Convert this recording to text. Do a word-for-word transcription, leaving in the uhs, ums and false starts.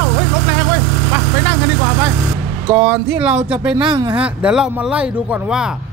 เฮ้ยรถแรงเว้ยไปไปนั่งกันดีกว่าไป ก่อนที่เราจะไปนั่งฮะ เดี๋ยวเรามาไล่ดูก่อนว่า